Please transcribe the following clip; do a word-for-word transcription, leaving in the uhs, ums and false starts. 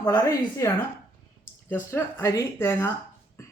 വളരെ ഈസിയാണ്. ജസ്റ്റ് അരി, തേങ്ങ.